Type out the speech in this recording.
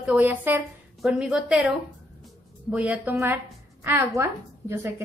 Lo que voy a hacer con mi gotero, voy a tomar agua. Yo sé que